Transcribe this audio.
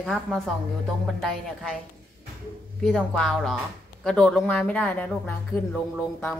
ครับมาส่องอยู่ตรงบันไดเนี่ยใคร พี่ทองกวาวเหรอ กระโดดลงมาไม่ได้นะลูกนะ ขึ้นลงลงตาม